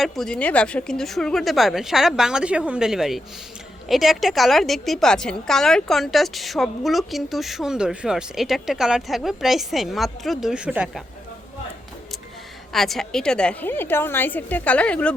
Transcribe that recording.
পুঁজি নিয়ে ব্যবসা কিন্তু শুরু করতে পারবেন, সারা বাংলাদেশে হোম ডেলিভারি। এটা একটা কালার দেখতেই পাচ্ছেন, কালার কন্ট্রাস্ট সবগুলো কিন্তু সুন্দর ভিউয়ার্স। এটা একটা কালার থাকবে, প্রাইস সেম মাত্র 200 টাকা। আচ্ছা, এটা দেখেন, এটাও নাইস একটা কালার। এগুলো।